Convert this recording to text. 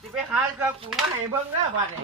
สิไปหาเครื่องปรุงมาให้เบิ่งเด้อบัดนี้